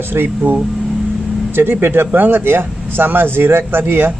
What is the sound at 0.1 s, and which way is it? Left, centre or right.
Speech, right.